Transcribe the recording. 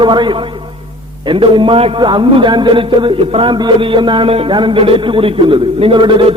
പറയും, എന്റെ ഉമ്മാക്ക് അന്ന് ഞാൻ ജനിച്ചത് ഇത്രാം തീയതി എന്നാണ് ഞാൻ എന്റെ ഡേറ്റ് കുറിക്കുന്നത്. നിങ്ങളുടെ ഡേറ്റ്.